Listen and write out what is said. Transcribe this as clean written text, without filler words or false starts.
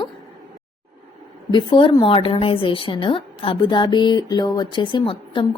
Before modernisation అబుదాబిలో వచ్చేసి మొత్తం.